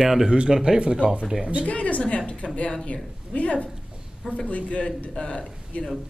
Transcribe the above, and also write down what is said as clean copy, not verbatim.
Down to who's going to pay for the cofferdams. The guy doesn't have to come down here. We have perfectly good, you know,